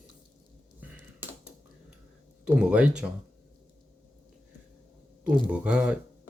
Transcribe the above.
또 뭐가 있죠? 또 뭐가